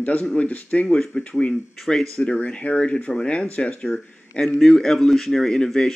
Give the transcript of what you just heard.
Doesn't really distinguish between traits that are inherited from an ancestor and new evolutionary innovations.